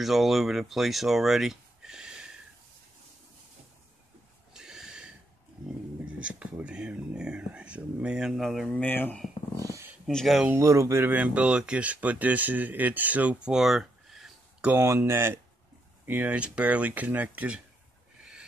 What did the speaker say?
All over the place already. Let me just put him there. He's a man, another male. He's got a little bit of umbilicus, but it's so far gone that, you know, it's barely connected.